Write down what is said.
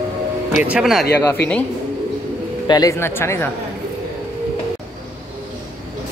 ये अच्छा बना दिया काफ़ी, नहीं पहले इतना अच्छा नहीं था।